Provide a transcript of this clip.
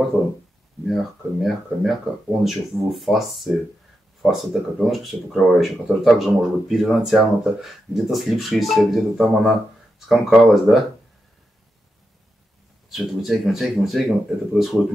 Мягко, мягко, мягко. Он еще в фасции. Фасция такая пленочка все покрывающая, которая также может быть перенатянута, где-то слипшаяся, где-то там она скомкалась, да. Все это вытягиваем, вытягиваем, вытягиваем. Это происходит.